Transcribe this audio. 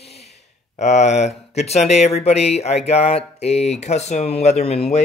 Good Sunday, everybody. I got a custom Leatherman.